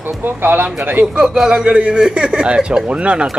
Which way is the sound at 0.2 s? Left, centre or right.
Right.